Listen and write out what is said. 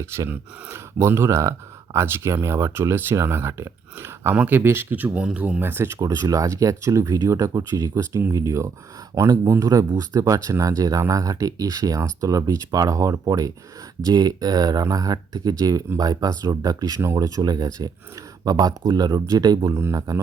দেখছেন। বন্ধুরা, আজকে আমি আবার চলে এসেছি রানাঘাটে। আমাকে বেশ কিছু বন্ধু মেসেজ করেছিল। আজকে অ্যাকচুয়ালি ভিডিওটা করছি রিকোয়েস্টিং ভিডিও। অনেক বন্ধুরাই বুঝতে পারছে না যে রানাঘাটে এসে আঁশতলা ব্রিজ পার হওয়ার পরে যে রানাঘাট থেকে যে বাইপাস রোডটা কৃষ্ণনগরে চলে গেছে বা বাদকুল্লা রোড যেটাই বলুন না কেন,